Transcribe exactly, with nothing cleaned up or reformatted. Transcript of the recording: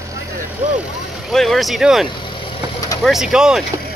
Whoa. Wait, where's he doing? Where's he going?